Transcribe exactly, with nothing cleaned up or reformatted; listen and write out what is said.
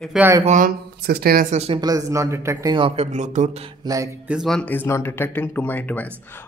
If your iPhone sixteen and sixteen Plus is not detecting of your Bluetooth, like this one is not detecting to my device.